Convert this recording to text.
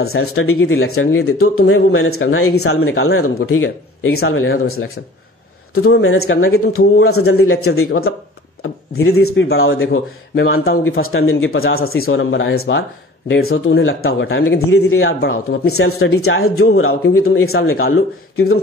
Self study की थी, lecture नहीं लिए थे, तो तुम्हें वो मैनेज करना है, एक ही साल में निकालना है तुमको, ठीक है, एक ही साल में लेना तुम्हें सिलेक्शन। तो तुम्हें मैनेज करना है कि तुम थोड़ा सा जल्दी लेक्चर दे, मतलब अब धीरे धीरे स्पीड बढ़ाओ। देखो मैं मानता हूँ कि फर्स्ट टाइम जिनके 50 80 100 नंबर आए इस बार 150, तो उन्हें लगता होगा टाइम, लेकिन धीरे धीरे यार बढ़ाओ तुम अपनी सेल्फ स्टडी, चाहे जो हो रहा हो, क्योंकि तुम एक साल निकाल लो, क्योंकि तुम।